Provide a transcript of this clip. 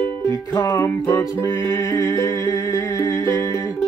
He comforts me.